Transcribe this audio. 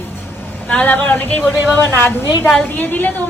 নাহলে আবার অনেকেই বলবে বাবা না ধুয়েই ডাল দিয়ে দিলে তো।